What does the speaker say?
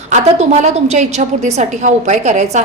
आता तुम्हाला तुमच्या इच्छापूर्तीसाठी हा उपाय करायचा.